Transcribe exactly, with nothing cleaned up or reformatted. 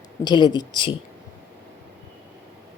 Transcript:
ঢেলে দিচ্ছি।